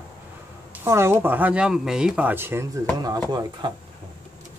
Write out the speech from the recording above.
后来我把他家每一把钳子都拿出来看。